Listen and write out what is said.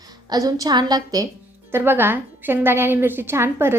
अजून छान लागते. तर बघा, शेंगदाणे आणि मिरची छान परत.